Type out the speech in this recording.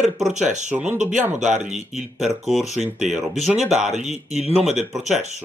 Per il processo non dobbiamo dargli il percorso intero, bisogna dargli il nome del processo.